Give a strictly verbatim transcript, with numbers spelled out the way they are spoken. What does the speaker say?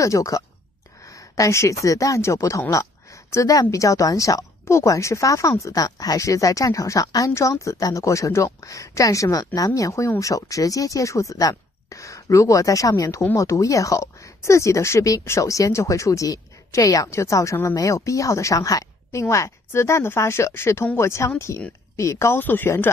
就可。但是子弹就不同了，子弹比较短小，不管是发放子弹还是在战场上安装子弹的过程中，战士们难免会用手直接接触子弹。如果在上面涂抹毒液后，自己的士兵首先就会触及，这样就造成了没有必要的伤害。另外，子弹的发射是通过枪体比高速旋转。